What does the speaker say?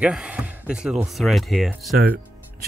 This little thread here. So